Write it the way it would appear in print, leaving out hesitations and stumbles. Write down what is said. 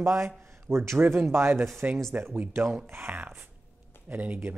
By? We're driven by the things that we don't have at any given